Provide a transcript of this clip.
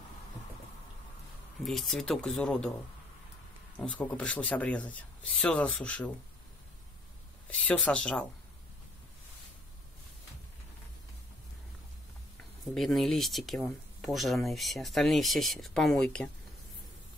Весь цветок изуродовал. Он сколько пришлось обрезать. Все засушил. Все сожрал. Бедные листики вон, пожранные все. Остальные все в помойке.